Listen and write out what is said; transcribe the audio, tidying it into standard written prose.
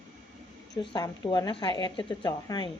ชุด 3 ตัวนะคะ แอดก็จะเจาะให้